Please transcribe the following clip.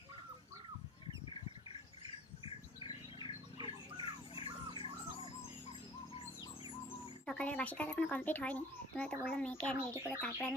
সকালের বাসি কাজ এখনো কমপ্লিট হয়নি। তোমরা তো বললাম মেয়েকে আমি রেডি করে তারপরে আমি।